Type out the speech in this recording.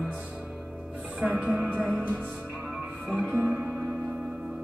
Fucking dates, fucking.